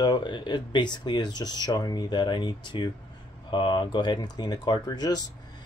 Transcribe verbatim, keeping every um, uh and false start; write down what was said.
So it basically is just showing me that I need to uh, go ahead and clean the cartridges.